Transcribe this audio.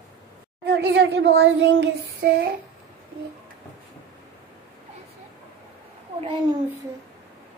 छोटी छोटी बॉल देंगे इससे। पूरा नहीं उससे।